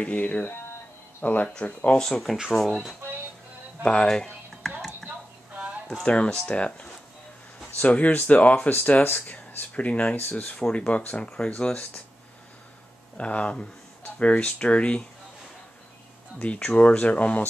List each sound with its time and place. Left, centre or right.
0.0 s speech: left
2.5 s speech: centre
3.8 s speech: centre
6.0 s speech: left
8.1 s speech: left
8.4 s speech: left
9.8 s speech: left
13.2 s speech: left
16.5 s speech: left